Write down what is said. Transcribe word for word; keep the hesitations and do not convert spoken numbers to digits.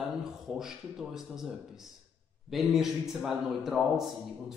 Dann kostet uns das etwas. Wenn wir Schweizer neutral sein und